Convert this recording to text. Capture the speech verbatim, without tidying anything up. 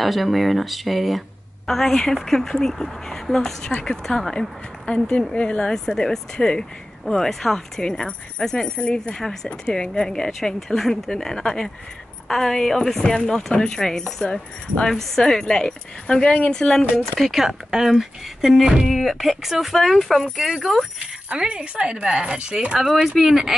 That was when we were in Australia. I have completely lost track of time and didn't realise that it was two. Well, it's half two now. I was meant to leave the house at two and go and get a train to London, and I, I obviously am not on a train, so I'm so late. I'm going into London to pick up um, the new Pixel phone from Google. I'm really excited about it actually. I've always been